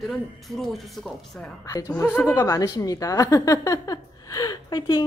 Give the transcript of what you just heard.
들은 들어오실 수가 없어요. 네, 정말 수고가 많으십니다. 화이팅!